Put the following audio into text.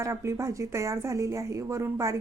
आपली भाजी तयार झालेली आहे. वरून बारीक.